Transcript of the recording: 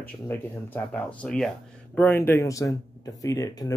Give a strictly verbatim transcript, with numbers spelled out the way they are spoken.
Making him tap out. So yeah, Bryan Danielson defeated Kenoh.